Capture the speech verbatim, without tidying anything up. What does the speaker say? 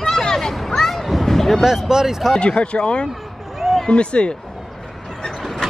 Your best buddy's called. Did you hurt your arm? Let me see it.